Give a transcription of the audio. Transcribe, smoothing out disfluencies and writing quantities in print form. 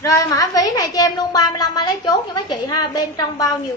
Rồi mã ví này cho em luôn 35 ai lấy chốt nha mấy chị ha. Bên trong bao nhiêu.